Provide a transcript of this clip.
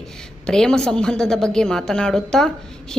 ಪ್ರೇಮ ಸಂಬಂಧದ ಬಗ್ಗೆ ಮಾತನಾಡುತ್ತಾ.